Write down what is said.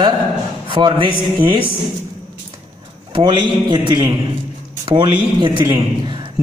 For this is polyethylene. Polyethylene.